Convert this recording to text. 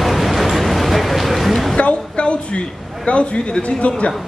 高举你的金钟奖。